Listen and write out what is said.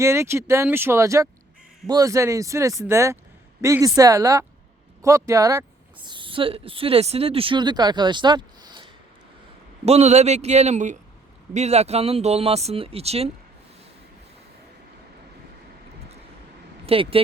Geri kilitlenmiş olacak. Bu özelliğin süresinde bilgisayarla kodlayarak süresini düşürdük arkadaşlar. Bunu da bekleyelim bu bir dakikanın dolması için. Tek tek.